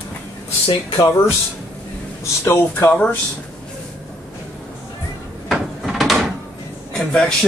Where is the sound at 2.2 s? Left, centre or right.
Left.